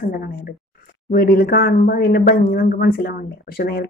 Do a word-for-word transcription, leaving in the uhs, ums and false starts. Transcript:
കാണാനായിട്ട്. വീഡിയോയിൽ കാണുമ്പോൾ അതിന്റെ ഭംഗി നമുക്ക് മനസ്സിലാവണില്ല, പക്ഷെ നേരിട്ട്.